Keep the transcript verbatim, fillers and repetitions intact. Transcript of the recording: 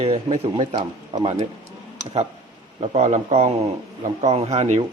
ไม่สูงไม่ต่ำประมาณนี้นะครับ แล้วก็ลำกล้องลำกล้อง ห้า นิ้ว